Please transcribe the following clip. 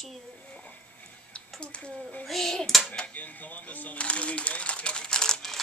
Poo poo. Back in Columbus on a chilly day, the temperature in the